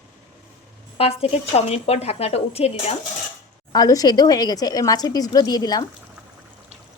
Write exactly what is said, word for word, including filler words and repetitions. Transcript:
পাঁচ থেকে ছ মিনিট পর ঢাকনাটা উঠিয়ে দিলাম। আলু সেদ্ধ হয়ে গেছে, এবার মাছের পিসগুলো দিয়ে দিলাম।